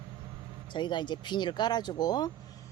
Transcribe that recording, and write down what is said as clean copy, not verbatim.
저희가 이제 비닐을 깔아주고.